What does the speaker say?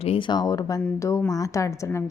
So ಅವ್ರು ಬಂದು ಮಾತಾಡಿದ್ರು ನಮ್ಮ.